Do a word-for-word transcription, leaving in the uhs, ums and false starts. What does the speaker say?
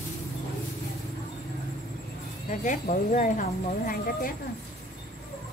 Cá chép bự ghê, hồng bự hai cá chép á.